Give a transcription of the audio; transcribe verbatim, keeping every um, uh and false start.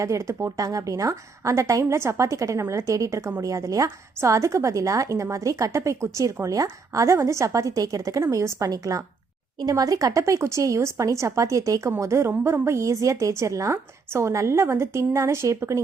எடுத்து போட்டாங்க அப்படின்னா அந்த டைமில் சப்பாத்தி கட்டை நம்மளால் தேடிட்டு இருக்க முடியாது இல்லையா? ஸோ அதுக்கு பதிலாக இந்த மாதிரி கட்டப்பை குச்சி இருக்கும் இல்லையா, அதை வந்து சப்பாத்தி தேய்க்கிறதுக்கு நம்ம யூஸ் பண்ணிக்கலாம். இந்த மாதிரி கட்டப்பை குச்சியை யூஸ் பண்ணி சப்பாத்தியை தேய்க்கும் போது ரொம்ப ரொம்ப ஈஸியாக தேய்ச்சிடலாம். ஸோ நல்லா வந்து தின்னான ஷேப்புக்கு.